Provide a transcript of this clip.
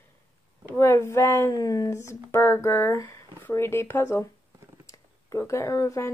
Ravensburger 3D puzzle. Go get a revenge.